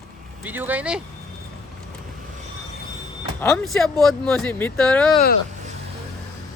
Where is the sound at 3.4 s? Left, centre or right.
Centre.